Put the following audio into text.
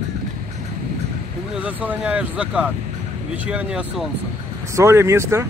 Ты мне заслоняешь закат, вечернее солнце. Sorry, mister.